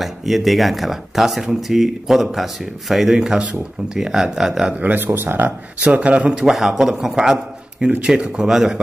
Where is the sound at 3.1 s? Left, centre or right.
Centre.